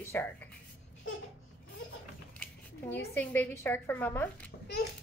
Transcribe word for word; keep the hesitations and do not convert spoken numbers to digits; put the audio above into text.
Shark. Can you sing Baby Shark for Mama?